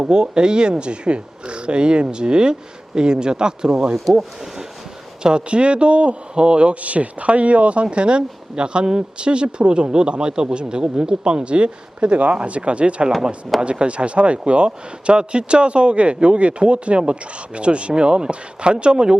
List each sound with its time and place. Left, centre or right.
0.0 s speech: right
3.9 s speech: centre
5.2 s speech: right
6.8 s speech: right